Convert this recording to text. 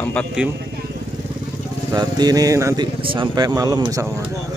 4 beam. Berarti ini nanti sampai malam insya Allah.